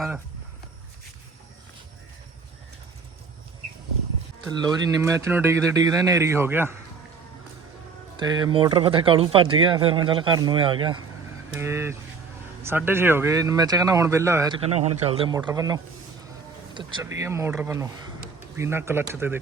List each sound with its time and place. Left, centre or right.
4.4 s speech: centre
8.1 s speech: centre